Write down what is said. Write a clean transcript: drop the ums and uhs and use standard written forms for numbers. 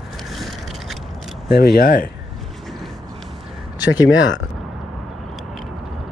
There we go. Check him out.